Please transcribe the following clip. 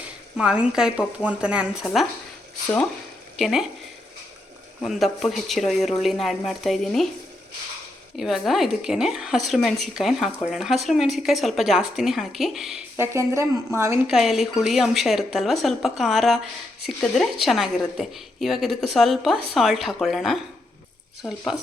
ಮಾವಿನಕಾಯಿ ಪಪ್ಪು ಅಂತಲೇ ಅನಿಸಲ್ಲ. ಸೊ ಅದಕ್ಕೇ ಒಂದು ದಪ್ಪಗೆ ಹೆಚ್ಚಿರೋ ಈರುಳ್ಳಿನ ಆ್ಯಡ್ ಮಾಡ್ತಾಯಿದ್ದೀನಿ. ಇವಾಗ ಇದಕ್ಕೇ ಹಸಿರು ಮೆಣಸಿನ್ಕಾಯಿನ ಹಾಕ್ಕೊಳ್ಳೋಣ. ಹಸಿರು ಮೆಣಸಿನ್ಕಾಯಿ ಸ್ವಲ್ಪ ಜಾಸ್ತಿನೇ ಹಾಕಿ, ಯಾಕೆಂದರೆ ಮಾವಿನಕಾಯಲ್ಲಿ ಹುಳಿ ಅಂಶ ಇರುತ್ತಲ್ವ, ಸ್ವಲ್ಪ ಖಾರ ಸಿಕ್ಕಿದ್ರೆ ಚೆನ್ನಾಗಿರುತ್ತೆ. ಇವಾಗ ಇದಕ್ಕೆ ಸ್ವಲ್ಪ ಸಾಲ್ಟ್ ಹಾಕ್ಕೊಳ್ಳೋಣ, ಸ್ವಲ್ಪ.